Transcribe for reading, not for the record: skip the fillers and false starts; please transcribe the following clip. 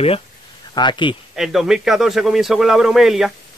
Aquí. El 2014 comienzo con la bromelia.